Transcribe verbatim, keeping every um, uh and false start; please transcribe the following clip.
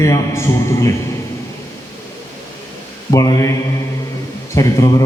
പ്രിയ സുഹൃത്തുക്കളെ, വളരെ ചരിത്രപരമായ.